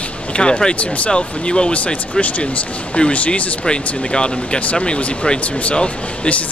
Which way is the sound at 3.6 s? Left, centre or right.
Left.